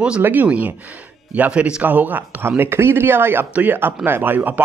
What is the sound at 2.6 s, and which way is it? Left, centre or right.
Speech, right.